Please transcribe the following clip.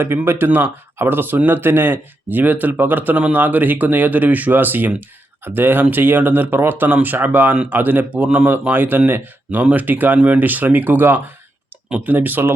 പിൻപറ്റുന്ന അവിടുത്തെ സുന്നത്തിനെ ജീവിതത്തിൽ പകർത്തണമെന്ന് ആഗ്രഹിക്കുന്ന ഏതൊരു വിശ്വാസിയും അദ്ദേഹം ചെയ്യേണ്ടുന്ന പ്രവർത്തനം ശഅബാൻ അതിനെ പൂർണ്ണമായി തന്നെ നോമനുഷ്ഠിക്കാൻ വേണ്ടി ശ്രമിക്കുക. മുത്തുനബി.